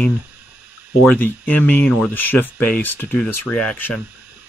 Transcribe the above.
Or the imine or the Schiff base to do this reaction.